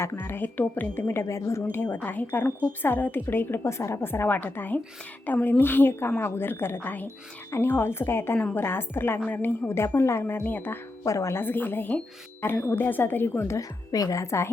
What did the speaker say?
लागणार आहे. तोपर्यंत मी डब्यात भरून ठेवत आहे, कारण खूप सारं तिकडे इकडे पसारा पसारा वाटत आहे, त्यामुळे मी हे काम अगोदर करत आहे. आणि हॉलचं काय आता नंबर आज तर लागणार नाही, उद्या पण लागणार नाही, आता परवालाच गेलं हे, कारण उद्याचा तरी गोंधळ वेगळाच आहे.